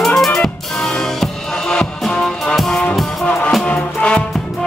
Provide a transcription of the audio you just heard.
(no speech)